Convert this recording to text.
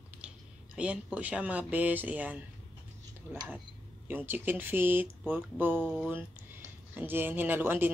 Ayan po siya mga bes. Ayan. Ito lahat. Yung chicken feet, pork bone. And then, hinaluan din.